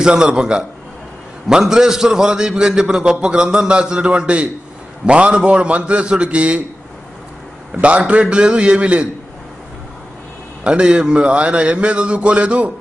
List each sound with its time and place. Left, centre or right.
0.0 s a man's voice: centre
7.7 s a man's voice: centre
10.6 s a man's voice: centre